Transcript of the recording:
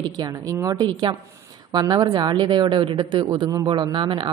ഇരിക്കുകയാണ്. ഇങ്ങോട്ടിരിക്കാം. വന്നവർ ജാള്യതയോടെ ഒരിടത്ത് ഒതുങ്ങുമ്പോൾ ഒന്നാമൻ.